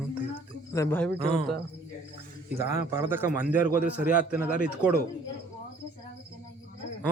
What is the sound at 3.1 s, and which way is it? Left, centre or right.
Speech, centre.